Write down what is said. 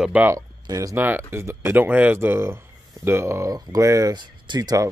About, and it's not, it don't have the glass T-top.